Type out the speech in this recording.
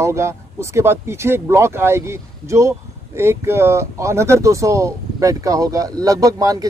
होगा। उसके बाद पीछे एक ब्लॉक आएगी जो एक अनदर 200 बेड का होगा। लगभग मान के।